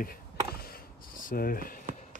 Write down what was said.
So.